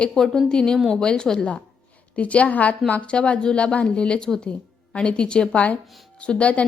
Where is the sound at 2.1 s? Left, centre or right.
Left.